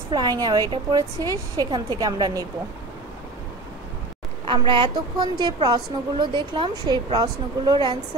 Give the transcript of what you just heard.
Flying away এটা পড়েছি, সেখান থেকে আমরা নেব। আমরা এতক্ষণ যে প্রশ্নগুলো দেখলাম, সেই প্রশ্নগুলোর অ্যান্সার।